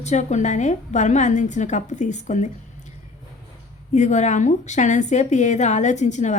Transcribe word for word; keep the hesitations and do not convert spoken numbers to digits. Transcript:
కూర్చోకుండానే వర్మ అందించిన కప్పు తీసుకుంది. ఇదిగో రాము. క్షణంసేపు ఏదో ఆలోచించిన.